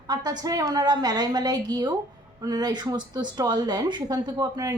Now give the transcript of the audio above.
আর তাছাড়া ওনারা মেলায় মেলায় গিয়েও ওনারা এই সমস্ত স্টল দেন, সেখান থেকেও আপনারা।